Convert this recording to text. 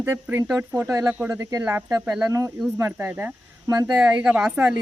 ಮತ್ತು printout photo ಎಲ್ಲ ಕೊಡೋದಕ್ಕೆ ಲ್ಯಾಪ್ಟಾಪ್ ಎಲ್ಲನೂ ಯೂಸ್ ಮಾಡ್ತಾ ಇದೆ. ಮತ್ತು ಈಗ ವಾಸ ಅಲ್ಲಿ.